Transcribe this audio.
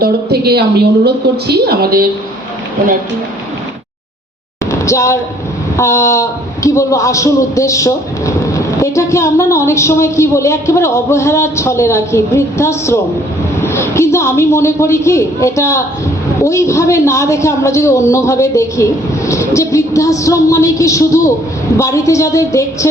তরফ থেকে আমি অনুরোধ করছি আমাদের ওনার যার কি বলবো আসল উদ্দেশ্য, এটাকে আমরা না অনেক সময় কি বলি, একেবারে অবহেলার ছলে রাখি বৃদ্ধাশ্রম। কিন্তু আমি মনে করি কি, এটা ওইভাবে না দেখে আমরা যদি অন্যভাবে দেখি যে বৃদ্ধাশ্রম মানে কি শুধু বাড়িতে যাদের দেখছে।